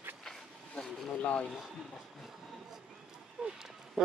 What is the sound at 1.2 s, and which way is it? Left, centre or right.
Speech, left.